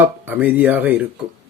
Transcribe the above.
அமைதியாக இருக்கும்.